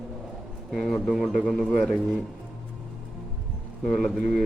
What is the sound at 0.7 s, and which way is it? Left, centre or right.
Speech, centre.